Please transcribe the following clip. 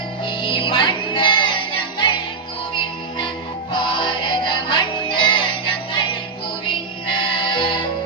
ഈ മണ്ണ് ഞങ്ങൾക്കു വിണ്ണ്, ഭാരത മണ്ണ് ഞങ്ങൾക്കു വിണ്ണ്.